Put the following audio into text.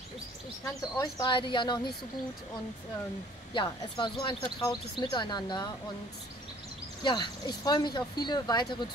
Ich kannte euch beide ja noch nicht so gut und ja, es war so ein vertrautes Miteinander und ja, ich freue mich auf viele weitere.